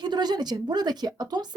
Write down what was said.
Hidrojen için buradaki atom